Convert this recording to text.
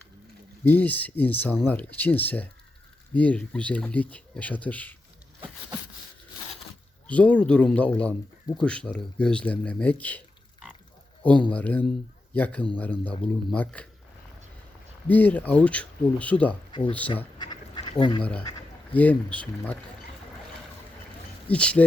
Biz insanlar içinse bir güzellik yaşatır. Zor durumda olan bu kuşları gözlemlemek, onların yakınlarında bulunmak, bir avuç dolusu da olsa onlara yem sunmak, içleri